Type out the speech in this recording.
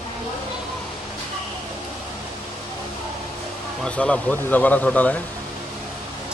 माशाल्लाह बहुत ही ज़बरदस्त होटल है।